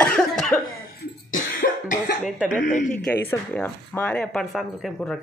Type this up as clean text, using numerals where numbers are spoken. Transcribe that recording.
दोस्त मेरी तबीयत नहीं ठीक है, ये सब यहाँ मारे परेशान करके हमको रख।